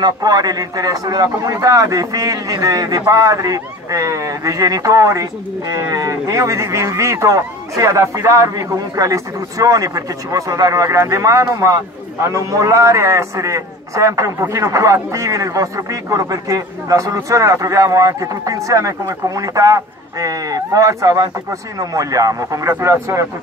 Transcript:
A cuore l'interesse della comunità, dei figli, dei padri, dei genitori. Io vi invito sì ad affidarvi comunque alle istituzioni, perché ci possono dare una grande mano, ma a non mollare, a essere sempre un pochino più attivi nel vostro piccolo, perché la soluzione la troviamo anche tutti insieme come comunità. Forza, avanti così, non molliamo. Congratulazioni a tutti.